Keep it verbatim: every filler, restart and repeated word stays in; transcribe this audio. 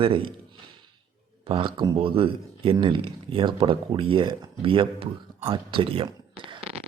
பார்க்கும்போது என்னில் ஏற்படக்கூடிய வியப்பு, ஆச்சரியம்.